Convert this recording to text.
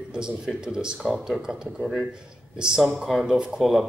Doesn't fit to the sculptor category. It's some kind of